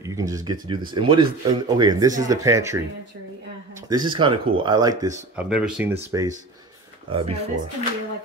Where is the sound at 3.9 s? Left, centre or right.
Centre.